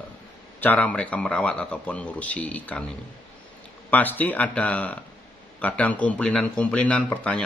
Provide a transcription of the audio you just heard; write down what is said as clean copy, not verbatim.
cara mereka merawat ataupun ngurusi ikan ini. Pasti ada kadang komplainan-komplainan, pertanyaan.